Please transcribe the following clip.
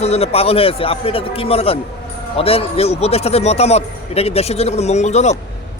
জন্য পাগল হয়েছে। আপনি এটাতে কি মনে করেন, ওদের যে উপদেষ্টাদের মতামত, এটা কি দেশের জন্য কোনো মঙ্গলজনক?